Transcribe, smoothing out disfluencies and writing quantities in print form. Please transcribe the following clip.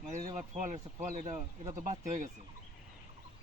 মানে এই যে এবার ফল এসেছে, ফল এটা এটা তো বাড়তি হয়ে গেছে।